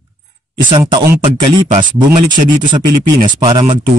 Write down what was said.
Isang taong pagkalipas, bumalik siya dito sa Pilipinas para magturo.